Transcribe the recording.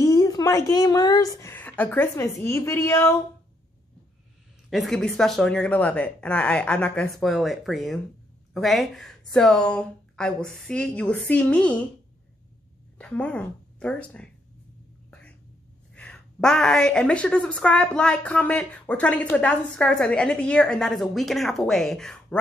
Eve, my gamers, a Christmas Eve video. It's gonna be special and you're gonna love it. And I'm not gonna spoil it for you. Okay? So you will see me tomorrow, Thursday. Okay. Bye. And make sure to subscribe, like, comment. We're trying to get to 1,000 subscribers by the end of the year, and that is a week and a half away.